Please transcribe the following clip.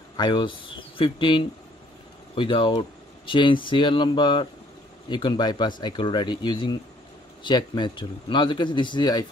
iOS 15 without change serial number, you can bypass iCloud ID using checkm8 tool. Now you can see this is